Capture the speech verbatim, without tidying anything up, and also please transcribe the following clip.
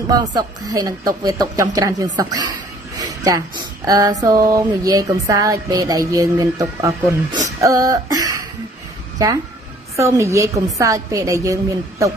បងសុកហើយនឹងទុកវាទុកចង់ច្រើនជាងសុកចា។ អឺ សូមនិយាយកំសើចពេលដែលយើងមានទុក អរគុណ។ អឺ ចា សូមនិយាយកំសើចពេលដែលយើងមានទុក។